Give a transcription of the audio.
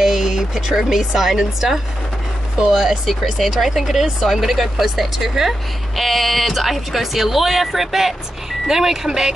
A picture of me signed and stuff for a Secret Santa, I think it is. So I'm gonna go post that to her, and I have to go see a lawyer for a bit. Then I'm gonna come back.